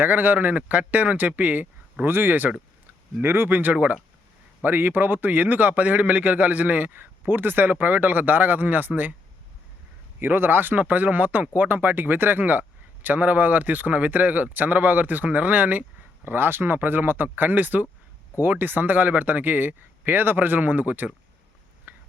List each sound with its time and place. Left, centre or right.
0.0 s speech: right
2.0 s a man's voice: right
10.2 s speech: right
16.2 s a man's voice: right
21.9 s a sound: right